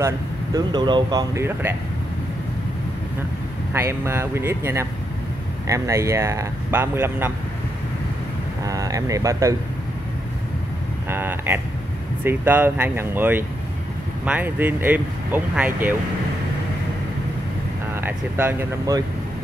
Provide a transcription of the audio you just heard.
Lên tướng đô đô con đi rất là đẹp. Hai em Winx nha anh em. Em này 35 năm, em này 34. Exciter 2010, máy zin im 42 triệu. Exciter 150.